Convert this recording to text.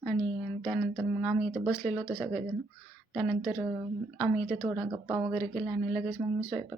आणि त्यानंतर मग आम्ही इथं बसलेलो होतो सगळेजण. त्यानंतर आम्ही इथे थोडा गप्पा वगैरे केला आणि लगेच मग मी स्वयंपाक.